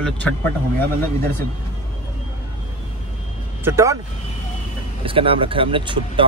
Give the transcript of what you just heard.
छटपट हो गया, मतलब इधर से छुट्टन, इसका नाम रखा है हमने छुट्टन।